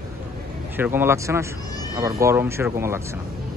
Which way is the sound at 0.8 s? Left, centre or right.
Centre.